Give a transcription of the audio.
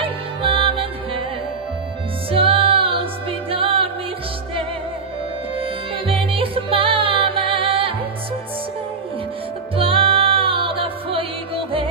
מאמען זאלסט בי דאר מיך שטיין, ווען איך מאמע איינס און צוויי, באלד א פויגל.